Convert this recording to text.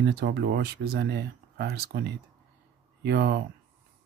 تابلوهاش بزنه فرض کنید، یا.